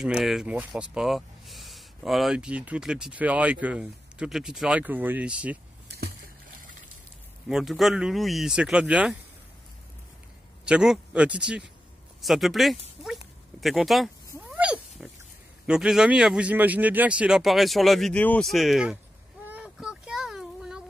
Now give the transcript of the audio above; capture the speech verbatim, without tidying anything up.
Mais moi je pense pas. Voilà, et puis toutes les petites ferrailles que, toutes les petites ferrailles que vous voyez ici. Bon, en tout cas, le loulou il s'éclate bien. Thiago, euh, Titi, ça te plaît? Oui. T'es content? Oui. Donc les amis, vous imaginez bien que s'il apparaît sur la vidéo, c'est... Coca, on.